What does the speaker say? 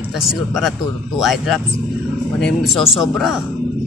Tas siguru para two eye drops. Kung sosobra.